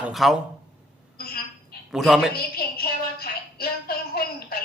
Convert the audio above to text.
ของเขา อือฮึ อุทธรณ์ไม่ อันนี้เพียงแค่ว่าขายเรื่องหุ้นกับ